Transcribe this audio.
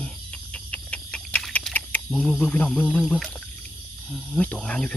เบิ่งเบิ่งเบิ่งพี่น้อง เบิ่งเบิ่งเบิ่ง โอ้ย ตัวงามอยู่